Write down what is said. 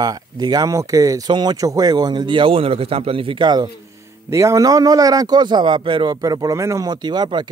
Digamos que son 8 juegos en el día 1 los que están planificados. Digamos, no la gran cosa, va, pero por lo menos motivar para que